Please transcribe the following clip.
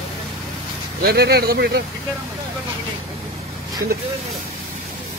కింద.